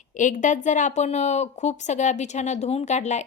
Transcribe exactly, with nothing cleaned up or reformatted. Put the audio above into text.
एकदाच जर आपण खूप सगळा बिछाना धुवून काढला.